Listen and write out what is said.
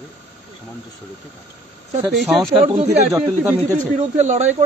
সামঞ্জস্য রেখে কাজ করব। স্যার, সংস্কারপন্থীদের জটিলতা মিটেছে? বিরুদ্ধে লড়াই।